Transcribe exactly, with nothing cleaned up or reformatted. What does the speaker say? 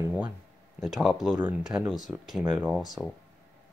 The top loader Nintendos came out also.